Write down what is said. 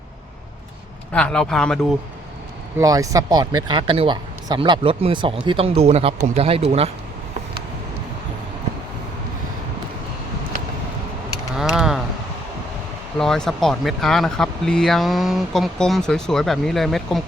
อ่ะเราพามาดู รอยสปอร์ตเม็ดอาร์คกันดีกว่าสำหรับรถมือสองที่ต้องดูนะครับ ผมจะให้ดูนะ รอยสปอร์ตเม็ดอาร์คนะครับ เรียงกลมๆ สวยๆ แบบนี้เลยเม็ดก